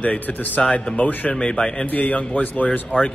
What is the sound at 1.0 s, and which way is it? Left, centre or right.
Speech, left.